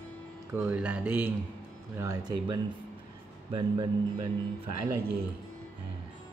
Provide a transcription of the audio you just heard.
Cười là điên. Rồi thì bên phải là gì?